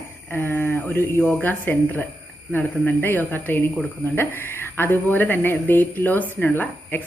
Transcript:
ഒരു യോഗ സെൻറ്റർ നടത്തുന്നുണ്ട്, യോഗ ട്രെയിനിങ് കൊടുക്കുന്നുണ്ട്. അതുപോലെ തന്നെ വെയിറ്റ് ലോസിനുള്ള